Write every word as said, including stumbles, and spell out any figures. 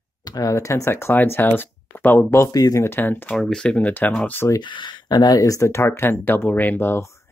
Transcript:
Uh, the tent's at Clyde's house, but we'll both be using the tent, or we sleep in the tent, obviously. And that is the Tarptent Double Rainbow.